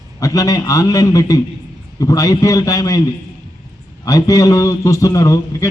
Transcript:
అట్లనే online betting, ఇప్పుడు IPL time అయింది, ఐపీఎల్ చూస్తున్నారు, క్రికెట్.